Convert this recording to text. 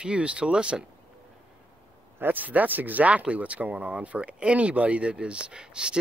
Refuse to listen. That's exactly what's going on for anybody that is still.